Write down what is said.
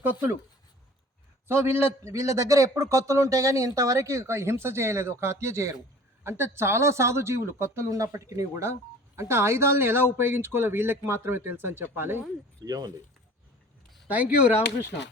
కత్తులు. సో వీళ్ళ దగ్గర ఎప్పుడు కత్తులు ఉంటాయి కానీ ఇంతవరకు ఒక హింస చేయలేదు, ఒక హత్య చేయరు. అంటే చాలా సాధు జీవులు కత్తులు ఉన్నప్పటికీ కూడా. అంటే ఆయుధాలను ఎలా ఉపయోగించుకోవాలో వీళ్ళకి మాత్రమే తెలుసు అని చెప్పాలి. ఏమండి? Thank you Ramakrishna.